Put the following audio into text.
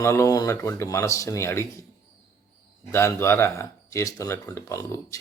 మనలో ఉన్నటువంటి మనస్సుని అడిగి దాని ద్వారా చేస్తున్నటువంటి పనులు.